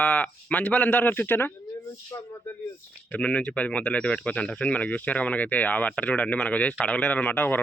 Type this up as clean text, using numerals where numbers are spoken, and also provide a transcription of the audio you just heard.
మంచి పాలు ఎంత వరకు వచ్చానా? 8 నుంచి 10 మధ్యలో అయితే పెట్టుకోవచ్చు అంట ఫ్రెండ్స్. మనకి చూసినారు, మనకైతే ఆ వాటర్ చూడండి, మనకు వచ్చేసి కడగలేరు అనమాట. ఒక.